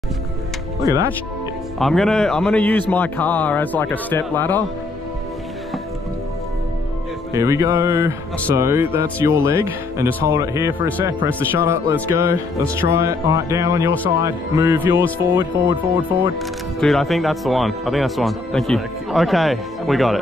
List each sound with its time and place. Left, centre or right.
0.7 s speech: centre
7.3 s speech: centre